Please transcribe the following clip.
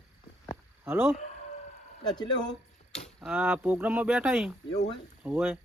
Hello. ચીલે હો? આ પ્રોગ્રામમાં બેઠા હી. એવું હોય? હોય.